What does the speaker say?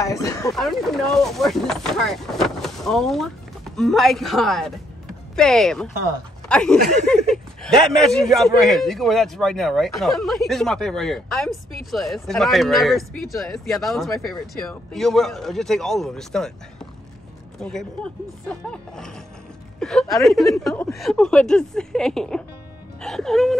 I don't even know where to start. Oh my God. Babe. Huh. Are you serious? That matches your outfit right here. You can wear that right now, right? No. This is my favorite right here. I'm speechless. This is my favorite right here. I'm never speechless. Yeah, that one's my favorite too. You can wear, just take all of them. Just stunt. Okay. I'm sad. I don't even know what to say. I don't want